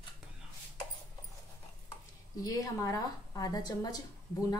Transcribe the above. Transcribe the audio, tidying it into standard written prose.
ये हमारा आधा चम्मच भुना।